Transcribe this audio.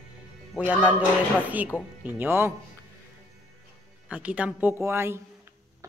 Voy andando despacito. Niño, aquí tampoco hay.